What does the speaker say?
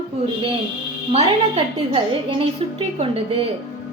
கூறுவேன். மரணக்கட்டுகள் என்னை சுற்றி கொண்டது.